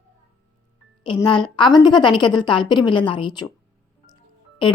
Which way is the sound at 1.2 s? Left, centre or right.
Centre.